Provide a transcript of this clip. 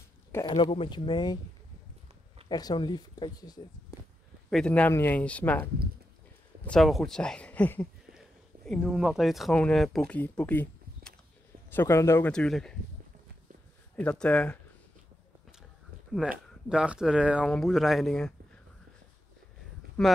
Kijk, hij loopt ook met je mee. Echt zo'n lief katje is dit. Ik weet de naam niet eens, maar het zou wel goed zijn. Ik noem hem altijd gewoon Poekie, Poekie. Zo kan het ook natuurlijk. En dat, nou ja, daarachter allemaal boerderijen en dingen. Maar.